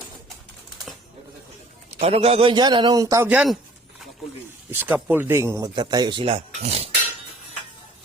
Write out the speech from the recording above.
Ano gagawin dyan? Anong tawag dyan? Scaffolding. Scaffolding. Magtatayo sila.